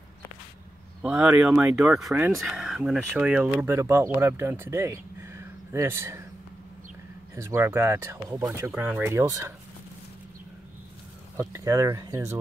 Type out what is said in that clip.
Well, howdy all my dork friends. I'm going to show you a little bit about what I've done today. This is where I've got a whole bunch of ground radials hooked together. Here's a